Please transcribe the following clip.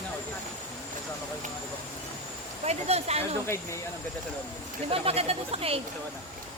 Na ulit. Kasama ko yung mga ibang. Pwede doon sa ano. Doon kay May, anong ganda sa loob. Di ba maganda doon sa cave?